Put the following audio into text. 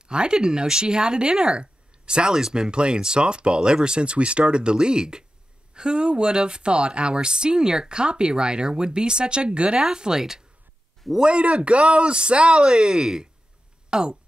I didn't know she had it in her. Sally's been playing softball ever since we started the league. Who would have thought our senior copywriter would be such a good athlete? Way to go, Sally! Oh,